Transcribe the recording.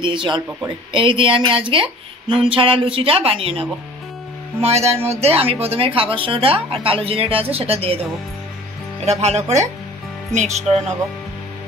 দিয়েছি অল্প করে। এই দিয়ে আমি আজকে নুন ছাড়া লুচিটা বানিয়ে নেব। ময়দার মধ্যে আমি প্রথমে খাবার সোডা আর কালো জিরেটা আছে সেটা দিয়ে দেবো। এটা ভালো করে মিক্স করে নেব।